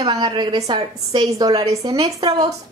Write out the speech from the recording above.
Me van a regresar $6 en Extra Bucks.